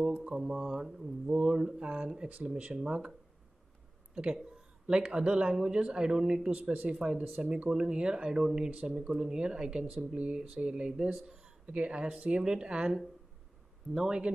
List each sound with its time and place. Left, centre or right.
0.4 s speech: centre
4.8 s speech: centre
13.9 s speech: centre